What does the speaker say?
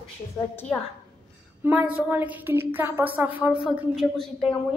Isso aqui, ó. Mas olha que aquele caba safado falou que não tinha conseguido pegar a mulher.